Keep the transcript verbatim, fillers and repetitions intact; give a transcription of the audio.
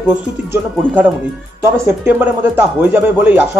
প্রস্তুতির জন্য পরিকাঠামো নেই, তবে সেপ্টেম্বরের মধ্যে তা হয়ে যাবে বলেই আশা।